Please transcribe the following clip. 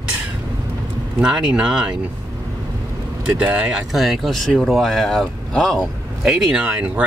99 today, I think. Let's see, what do I have? Oh, 89.